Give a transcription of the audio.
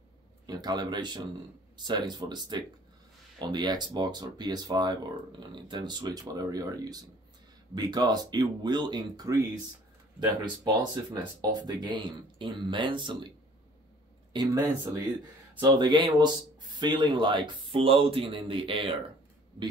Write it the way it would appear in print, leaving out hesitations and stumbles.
calibration settings for the stick on the Xbox or PS5 or Nintendo Switch, whatever you are using, because it will increase the responsiveness of the game immensely. Immensely. So the game was feeling like floating in the air.